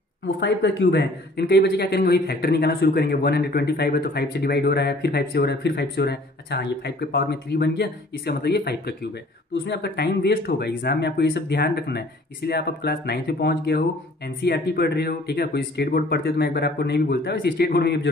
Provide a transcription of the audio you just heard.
वो 5 का क्यूब है। लेकिन कई बच्चे क्या करेंगे, वही फैक्टर निकालना शुरू करेंगे, 125 है तो 5 से डिवाइड हो रहा है, फिर 5 से हो रहा है, फिर 5 से हो रहा है, अच्छा हाँ ये 5 के पावर में 3 बन गया, इसका मतलब ये 5 का क्यूब है। तो उसमें आपका टाइम वेस्ट होगा, एग्जाम में आपको ये सब ध्यान रखना है। इसलिए आप अब क्लास 9th में पहुंच गए हो, NCERT पढ़ रहे हो, ठीक है, कोई स्टेट बोर्ड पढ़ते हो तो मैं एक बार आपको नहीं भी बोलता, वैसे स्टेट बोर्ड में।